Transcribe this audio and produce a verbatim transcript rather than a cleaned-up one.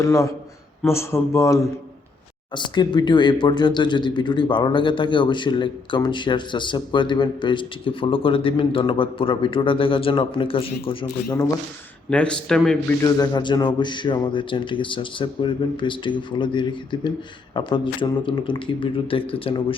মহবল। আজকের ভিডিও এই পর্যন্ত। যদি ভিডিওটি ভালো লাগে থাকে, অবশ্যই like, comment, share, subscribe করে দিবেন, পেজটিকে ফলো করে দিবেন। ধন্যবাদ পুরো ভিডিওটা দেখার জন্য, আপনাকে অসংখ্য অসংখ্য ধন্যবাদ। নেক্সট টাইমে ভিডিও দেখার জন্য অবশ্যই আমাদের চ্যানেলটিকে সাবস্ক্রাইব করে দেবেন, পেজটিকে ফলো দিয়ে রেখে দিবেন। আপনাদের জন্য নতুন নতুন কী ভিডিও দেখতে চান অবশ্যই।